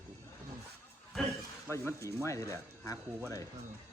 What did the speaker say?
ว่าอยู่มันตีมวยเลยแหละหาครูว่าได้